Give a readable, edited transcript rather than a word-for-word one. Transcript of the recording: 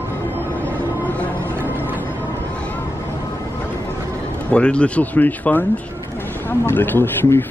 What did Little Smooch find? Little Smooch.